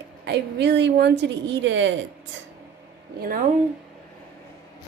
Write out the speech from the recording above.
I really wanted to eat it, you know?